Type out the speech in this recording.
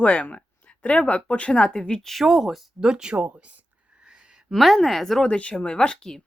Треба починати від чогось до чогось. Мене з родичами важкі.